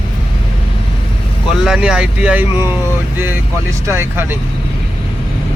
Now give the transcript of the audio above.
Kalyani ITI যে কলেজটা এখানে।